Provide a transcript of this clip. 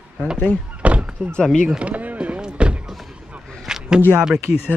Tem todos os amigos. Onde abre aqui, será?